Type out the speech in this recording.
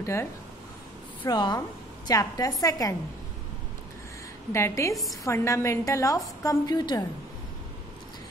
From chapter 2nd, that is fundamental of computer.